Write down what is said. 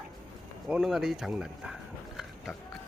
어느 날이 장날이다. 딱.